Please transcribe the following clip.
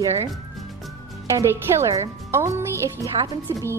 And a killer only if you happen to be